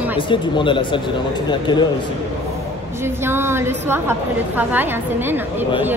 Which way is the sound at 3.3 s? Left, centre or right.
Centre.